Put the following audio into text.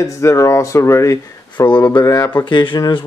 That are also ready for a little bit of application as